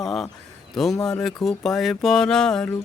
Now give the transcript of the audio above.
তোমার খোপায় পরা।